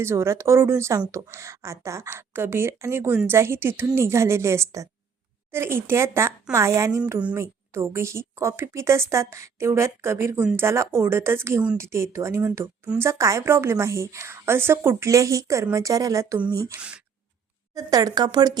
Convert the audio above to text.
जोरात ओरडून सांगतो. आता कबीर आणि गुंजाही तिथून निघालेले असतात. तर इथे आता माया आणि मृण्मयी दोघेही कॉफी पित असतात. तेवढ्यात कबीर गुंजाला ओढतच घेऊन तिथे येतो आणि म्हणतो, तुमचा काय प्रॉब्लेम आहे? असं कुठल्याही कर्मचाऱ्याला तुम्ही तडकाफडकी.